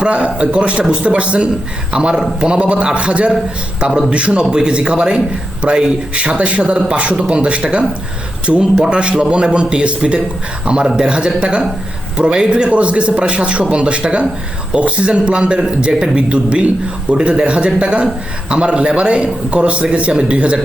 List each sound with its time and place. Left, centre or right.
0.0 s a man's voice: centre
8.5 s speech: centre
8.8 s a man's voice: right